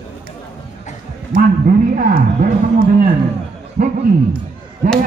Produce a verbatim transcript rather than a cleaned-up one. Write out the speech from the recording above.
Mandiri A bertemu dengan Hoki Jaya.